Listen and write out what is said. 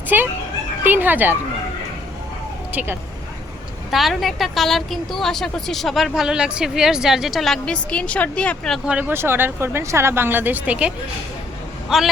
3000। ঠিক আছে, দারুণ একটা কালার কিন্তু, আশা করছি সবার ভালো লাগছে ভিউয়ার্স। যার যেটা লাগবে স্ক্রিনশট দিয়ে আপনারা ঘরে বসে অর্ডার করবেন সারা বাংলাদেশ থেকে। অনলাইন।